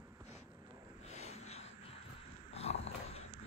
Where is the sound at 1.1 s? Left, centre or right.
Left.